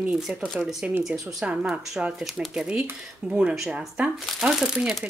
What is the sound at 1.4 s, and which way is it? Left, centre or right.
Speech, centre.